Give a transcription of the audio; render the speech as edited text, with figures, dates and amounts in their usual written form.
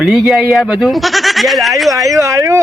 ભૂલી ગયા યાર બધું. યાદ આવ્યું, આવ્યું, આવ્યું.